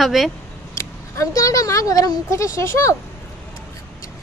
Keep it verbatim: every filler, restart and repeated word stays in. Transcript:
হবে। আমি তো একটা মাখবো, তারা মুখটা শেষ হোক।